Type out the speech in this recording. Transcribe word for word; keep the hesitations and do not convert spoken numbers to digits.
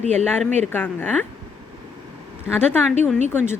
எல்லாருமே இருக்காங்க. அதை தாண்டி இன்னி கொஞ்சம்.